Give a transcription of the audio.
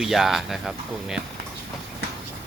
ยานะครับ พวกเนี้ย